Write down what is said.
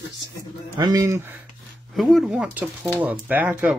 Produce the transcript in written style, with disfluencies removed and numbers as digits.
I mean, who would want to pull a backup